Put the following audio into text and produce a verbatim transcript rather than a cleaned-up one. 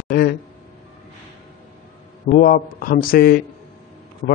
हैं वो आप हमसे।